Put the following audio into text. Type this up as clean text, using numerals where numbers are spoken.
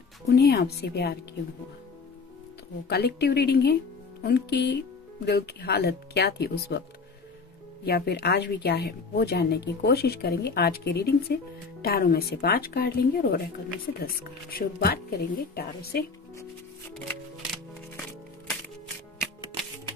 उन्हें आपसे प्यार क्यों हुआ। तो कलेक्टिव रीडिंग है, उनकी दिल की हालत क्या थी उस वक्त या फिर आज भी क्या है वो जानने की कोशिश करेंगे आज की रीडिंग से। टारो में से 5 कार्ड लेंगे और ओरेकल में से 10 कार्ड। शुरुआत करेंगे टारो से।